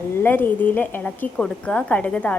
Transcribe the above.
നല്ല രീതിയിൽ ഇളക്കി കൊടുക്കുക. കടുക്.